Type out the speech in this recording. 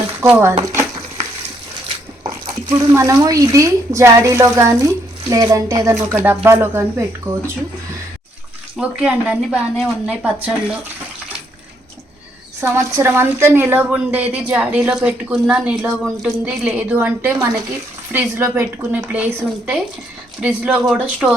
కలుపుకోవాలి. ఇప్పుడు మనము ఇది జాడీలో కానీ లేదంటే ఏదైనా ఒక డబ్బాలో కానీ పెట్టుకోవచ్చు. ఓకే అండి, అన్నీ బాగానే ఉన్నాయి పచ్చళ్ళు. సంవత్సరం అంతా నిలవ ఉండేది జాడీలో పెట్టుకున్నా నిలవ ఉంటుంది. లేదు అంటే మనకి ఫ్రిడ్జ్లో పెట్టుకునే ప్లేస్ ఉంటే ఫ్రిడ్జ్లో కూడా స్టోర్.